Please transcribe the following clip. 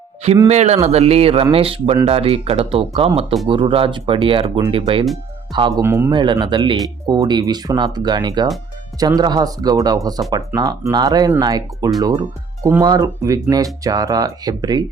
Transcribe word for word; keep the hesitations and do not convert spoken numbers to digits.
ಹಿಮ್ಮೇಳನದಲ್ಲಿ ರಮೇಶ್ ಭಂಡಾರಿ ಕಡತೋಕ ಮತ್ತು ಗುರುರಾಜ್ ಪಡಿಯಾರ್ ಗುಂಡಿಬೈಲ್ ಹಾಗೂ ಮುಮ್ಮೇಳನದಲ್ಲಿ ಕೋಡಿ ವಿಶ್ವನಾಥ್ ಗಾಣಿಗ, ಚಂದ್ರಹಾಸ್ ಗೌಡ ಹೊಸಪಟ್ನ, ನಾರಾಯಣ್ ನಾಯ್ಕ್ ಉಳ್ಳೂರ್, ಕುಮಾರ್ ವಿಘ್ನೇಶ್ ಚಾರ ಹೆಬ್ರಿ.